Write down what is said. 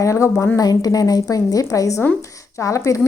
ఫైనల్గా 199 అయిపోయింది ప్రైస్. చాలా పెరిగినాయి.